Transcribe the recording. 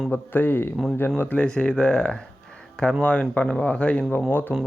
துன்பத்தை முன் ஜென்மத்திலே செய்த கர்மாவின் பலனாக இன்பமோ.